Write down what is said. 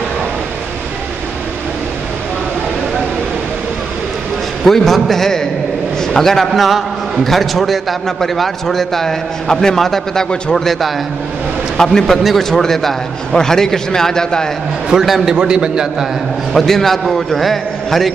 कोई भक्त है अगर अपना घर छोड़ देता है, अपना परिवार छोड़ देता है, अपने माता पिता को छोड़ देता है, अपनी पत्नी को छोड़ देता है और हरे कृष्ण में आ जाता है, full time devotee बन जाता है और दिन रात वो जो है हरे।